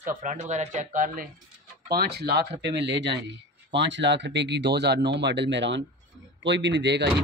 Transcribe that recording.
इसका फ्रंट वगैरह चेक कर लें। 5 लाख रुपए में ले जाएं जी। 5 लाख रुपए की 2009 मॉडल मेहरान कोई भी नहीं देगा जी।